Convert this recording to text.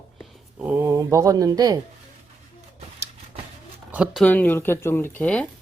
먹었는데 겉은 이렇게 좀 이렇게.